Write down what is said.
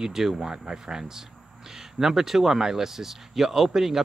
You do want, my friends. Number two on my list is you're opening up.